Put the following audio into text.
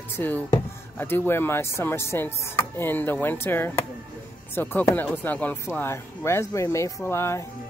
Too. I do wear my summer scents in the winter, so coconut was not going to fly. Raspberry may fly.